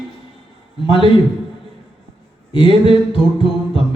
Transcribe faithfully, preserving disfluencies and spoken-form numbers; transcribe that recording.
മലയും ഏദൻ തോട്ടവും തമ്മിൽ.